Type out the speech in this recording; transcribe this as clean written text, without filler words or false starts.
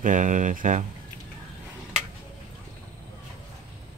Sao?